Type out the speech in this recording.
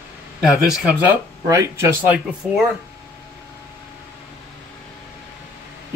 Now this comes up, right, just like before.